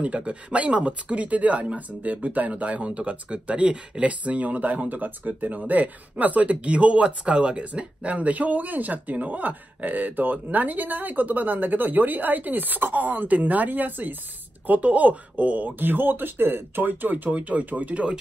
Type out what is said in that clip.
にかく。まあ今も作り手ではありますんで、舞台の台本とか作ったり、レッスン用の台本とか作ってるので、まあそういった技法は使うわけですね。なので表現者っていうのは、何気ない言葉なんだけど、より相手にスコーンってなりやすいことを、技法としてちょいちょいちょいちょいちょいちょいちょい。